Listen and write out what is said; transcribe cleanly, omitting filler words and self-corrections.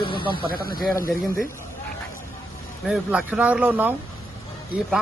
బృందం పర్యటన చేయడం జరిగింది. మేము ఇప్పుడు లక్ష్మీనగర్లో ఉన్నాం. ఈ